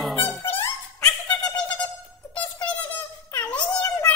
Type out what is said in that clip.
করে পাশে থাকা বেলটাকে প্রেস করে দেবে, তাহলেই এরকম।